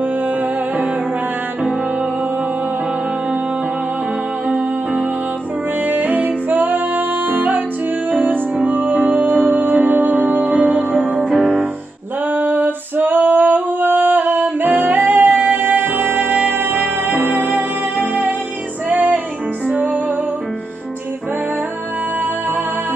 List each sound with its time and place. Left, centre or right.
4.5 s music: right
12.3 s a sound: right
18.9 s music: right